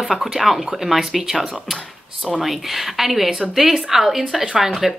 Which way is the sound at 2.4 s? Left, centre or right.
Centre.